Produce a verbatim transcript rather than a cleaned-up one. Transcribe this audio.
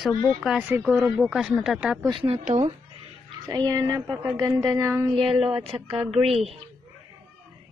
So bukas, siguro bukas matatapos na to. So ayan, napakaganda ng yellow at saka gray.